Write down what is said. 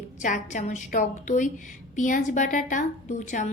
4 চামচ টক দই, পেঁয়াজ বাটাটা 2 চামচ।